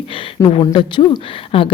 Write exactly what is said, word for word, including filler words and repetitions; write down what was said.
నువ్వు ఉండొచ్చు. ఆ.